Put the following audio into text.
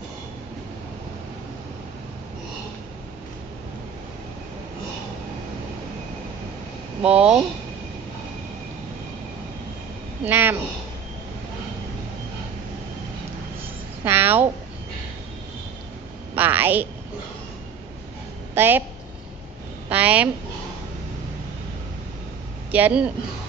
4, 5, 6, 7, tiếp 8, 9.